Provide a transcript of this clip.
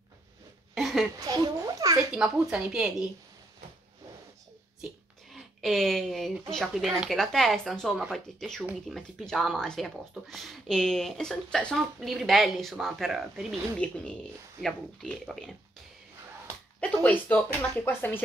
Senti, ma puzzano i piedi? Sì. E ti sciacqui bene anche la testa, insomma, poi ti asciughi, ti metti il pigiama e sei a posto. E cioè, sono libri belli, insomma, per i bimbi, e quindi li ha voluti e va bene. Detto questo, prima che questa mi sia